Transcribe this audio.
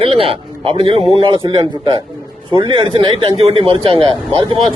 இல்லைங்க அப்படின்னு சொல்லி 3 நாள் சொல்லி அனுப்பிச்சுட்டேன். சொல்லி அடிச்சு நைட் 5 வண்டி மறிச்சாங்க. மறிச்சுமா.